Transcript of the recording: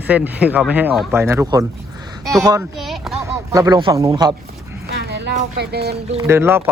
เส้นที่เขาไม่ให้ออกไปนะทุกคน ทุกคน เราไปลงฝั่งนู้นครับ เดี๋ยวเราไปเดินดู เดินรอบ